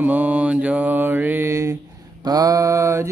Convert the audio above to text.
Monjari.